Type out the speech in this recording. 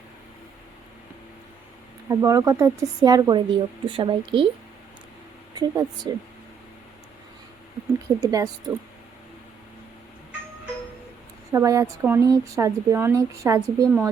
আর বড় কথা হচ্ছে শেয়ার করে দিও একটু সবাইকেই, ঠিক আছে? এখন খেতে ব্যস্ত সবাই, আজকে অনেক সাজবে, অনেক সাজবে, মজা।